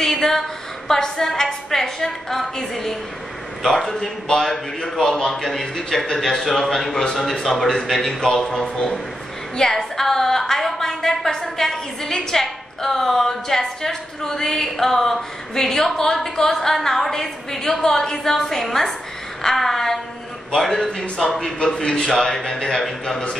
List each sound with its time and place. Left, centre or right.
0.0 s a woman's voice: centre
20.8 s a woman's voice: centre